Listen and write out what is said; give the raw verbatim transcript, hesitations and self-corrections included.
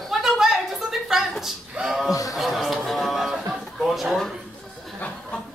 What, no way, do something French. Uh, uh, bonjour.